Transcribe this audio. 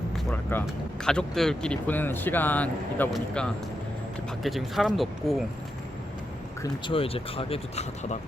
뭐랄까 가족들끼리 보내는 시간이다 보니까 밖에 지금 사람도 없고 근처에 이제 가게도 다 닫았고.